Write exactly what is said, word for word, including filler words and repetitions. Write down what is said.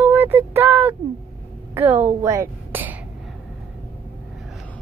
Where the dog go went.